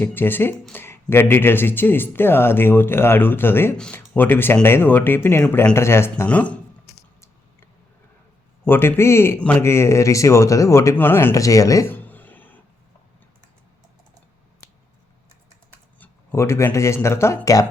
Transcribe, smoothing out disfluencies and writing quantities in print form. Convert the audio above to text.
Check చేసి get details ఇస్తే అది అడుగుతుంది. ఓటీపీ సెండ్ అయింది. ఓటీపీ నేను ఇప్పుడు ఎంటర్ చేస్తున్నాను. ఓటీపీ మనకి రిసీవ్ అవుతుంది. ఓటీపీ మనం ఎంటర్ చేయాలి. ఓటీపీ ఎంటర్ చేసిన తర్వాత.